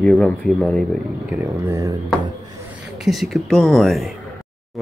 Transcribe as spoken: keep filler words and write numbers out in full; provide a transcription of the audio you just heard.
You a run for your money, but you can get it on there and uh, kiss it goodbye.